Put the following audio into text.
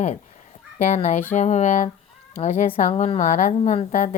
आहेत, त्या नाहीशा व्हाव्यात. असे सांगून महाराज म्हणतात.